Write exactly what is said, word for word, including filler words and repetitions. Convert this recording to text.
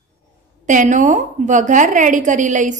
તેનો વઘાર રેડી કરી લઈશું.